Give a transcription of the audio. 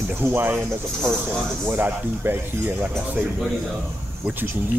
Into who I am as a person, into what I do back here, and like I say, man, what you can use.